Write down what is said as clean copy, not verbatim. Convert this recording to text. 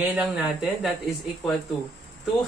Lang natin, that is equal to